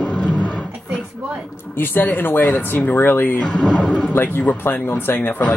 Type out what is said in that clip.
I fixed what? You said it in a way that seemed really like you were planning on saying that for like